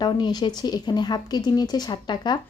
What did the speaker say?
নিয়ে এসেছি। এখানে হাফ কেজি নিয়েছে 60 টাকা।